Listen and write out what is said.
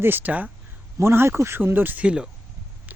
দেশটা মনে হয় খুব সুন্দর ছিল।